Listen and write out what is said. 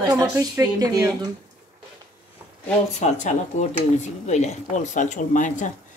Maka hiç beklemiyordum. Bol salçalı, gördüğünüz gibi böyle bol salça olmayınca.